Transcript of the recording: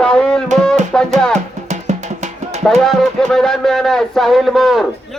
साहिल मोर पंजाब तैयार होके मैदान में आना है। साहिल मोर.